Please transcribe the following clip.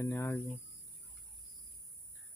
Viene alguien.